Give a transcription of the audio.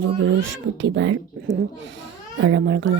বৃহস্পতিবার। আর আমার গলা।